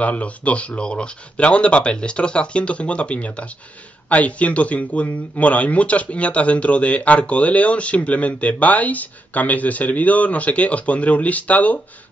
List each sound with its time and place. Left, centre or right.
0.0 s speech: left